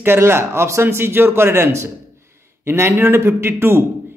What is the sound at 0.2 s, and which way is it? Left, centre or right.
A man's voice, right.